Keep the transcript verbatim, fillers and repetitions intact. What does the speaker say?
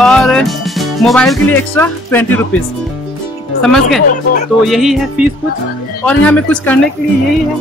और मोबाइल के लिए extra twenty rupees, समझ गए। तो यही है फीस कुछ। और यहाँ में कुछ करने के लिए यही है।